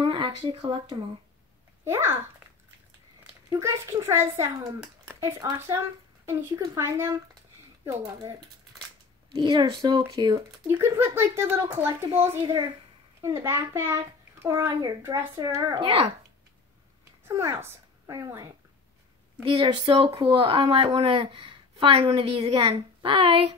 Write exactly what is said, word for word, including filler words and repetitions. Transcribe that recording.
I wanna actually collect them all. Yeah. You guys can try this at home. It's awesome, and if you can find them, you'll love it. These are so cute. You can put like the little collectibles either in the backpack or on your dresser or Yeah. somewhere else where you want it. These are so cool. I might wanna find one of these again. Bye.